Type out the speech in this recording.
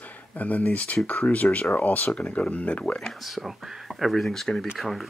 And then these two cruisers are also going to go to Midway. So everything's going to be